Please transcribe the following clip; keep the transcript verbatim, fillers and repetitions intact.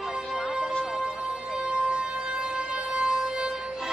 Vai vir lá para o shopping, lá pelo meio.